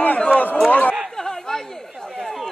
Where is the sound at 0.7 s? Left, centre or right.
Left.